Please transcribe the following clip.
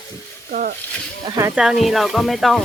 ก็นะคะเจ้านี้เราก็ไม่ต้อง